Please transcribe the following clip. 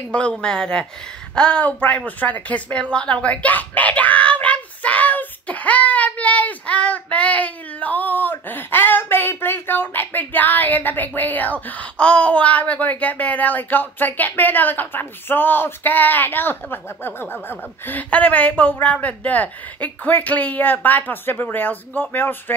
Blue murder. Oh, Brian was trying to kiss me a lot, and I'm going, get me down, I'm so scared, please help me, Lord, help me, please don't let me die in the big wheel. Oh, I'm going to get me an helicopter, get me an helicopter, I'm so scared. Anyway, it moved round and it quickly bypassed everybody else and got me all straight.